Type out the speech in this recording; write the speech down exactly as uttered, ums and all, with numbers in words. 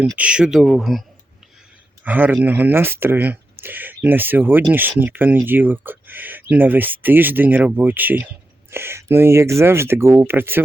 Чудового, гарного настрою на сьогоднішній понеділок, на весь тиждень робочий. Ну і, як завжди, go працювати.